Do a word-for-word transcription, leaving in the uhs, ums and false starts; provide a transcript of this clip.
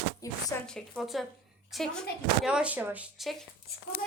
İpi sen çek. Batu çek. Yavaş yavaş çek. Çikolata.